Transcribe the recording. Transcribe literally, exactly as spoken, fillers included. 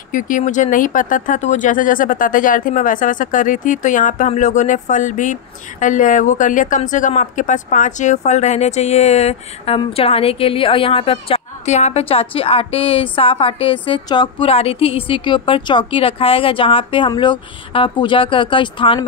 क्योंकि मुझे नहीं पता था, तो वो जैसे जैसे बताते जा रही थी मैं वैसा वैसा कर रही थी। तो यहाँ पे हम लोगों ने फल भी वो कर लिया। कम से कम आपके पास पाँच फल रहने चाहिए चढ़ाने के लिए। और यहाँ पे अब तो यहाँ पे चाची आटे, साफ आटे से चौक पुरा रही थी। इसी के ऊपर चौकी रखा है जहाँ पे हम लोग पूजा का, का स्थान।